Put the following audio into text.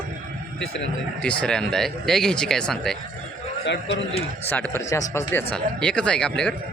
तिसऱ्यांदा. तिसऱ्यांदा आहे. द्या घ्यायची काय सांगताय? 60 करून देऊ. 60 परच्या आसपास द्या. चालेल. एकच आहे का आपल्याकडे?